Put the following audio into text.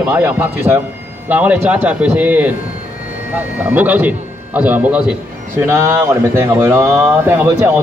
埋一樣拍住上。嗱，我哋紮一紮佢先，唔好糾纏，阿 Sir 話唔好糾纏，算啦，我哋咪掟入去咯，掟入去之後我。